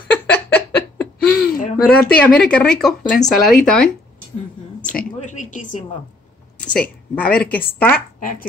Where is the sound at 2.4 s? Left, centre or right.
Centre.